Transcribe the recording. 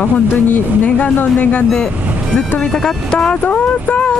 本当に念願の念願でずっと見たかったゾウさん。